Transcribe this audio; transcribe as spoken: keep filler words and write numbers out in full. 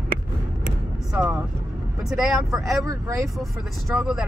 So, but today I'm forever grateful for the struggle that